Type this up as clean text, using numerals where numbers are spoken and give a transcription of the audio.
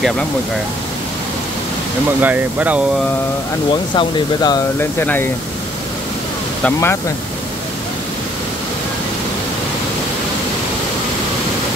Đẹp lắm mọi người. Nếu mọi người bắt đầu ăn uống xong thì bây giờ lên trên này tắm mát thôi.